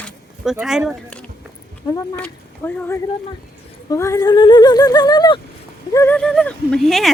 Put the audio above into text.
เปิดท้ายรถ เอารถมา โอ้ยโอ้ยรถมา โอ้ยเร็วเร็วเร็วเร็วเร็วเร็วเร็วเร็วเร็วเร็วเร็วแม่